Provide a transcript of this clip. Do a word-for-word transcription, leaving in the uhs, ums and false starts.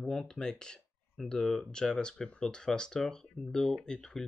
Won't make the JavaScript load faster, though it will.